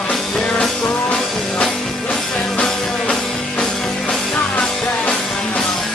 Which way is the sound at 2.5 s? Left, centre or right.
Left.